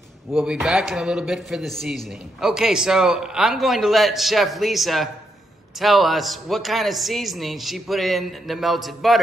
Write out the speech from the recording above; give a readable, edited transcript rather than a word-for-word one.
We'll be back in a little bit for the seasoning. Okay, so I'm going to let Chef Lisa tell us what kind of seasoning she put in the melted butter.